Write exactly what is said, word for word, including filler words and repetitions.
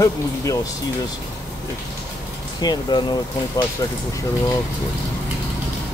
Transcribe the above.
Hoping we can be able to see this. If you can't, about another twenty-five seconds, we'll shut it off. But.